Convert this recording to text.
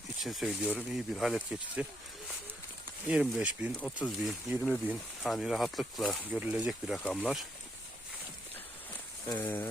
için söylüyorum. İyi bir Halep keçisi. 25 bin, 30 bin, 20 bin hani rahatlıkla görülecek bir rakamlar.